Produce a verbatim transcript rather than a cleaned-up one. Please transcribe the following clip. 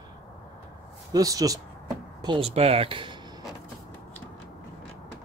This just pulls back.